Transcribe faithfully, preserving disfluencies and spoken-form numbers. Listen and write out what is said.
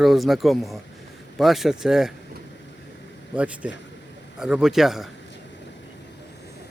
Знакомого. Паша це, бачите, роботяга.